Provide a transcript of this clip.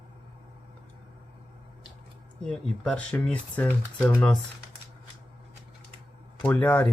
І перше місце — це у нас Polaris.